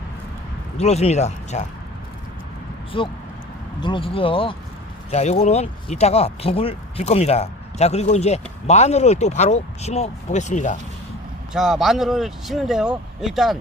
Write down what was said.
눌러줍니다. 자, 쑥 눌러주고요. 자, 요거는 이따가 북을 줄 겁니다. 자, 그리고 이제 마늘을 또 바로 심어 보겠습니다. 자, 마늘을 심는데요. 일단